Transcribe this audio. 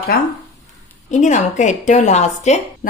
ഇനി നമുക്ക് ഏറ്റവും ലാസ്റ്റ്.